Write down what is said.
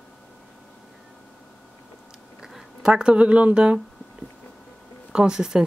Tak to wygląda. Konsystencja.